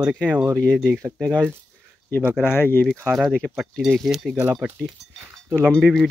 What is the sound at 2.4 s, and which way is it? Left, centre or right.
Speech, left.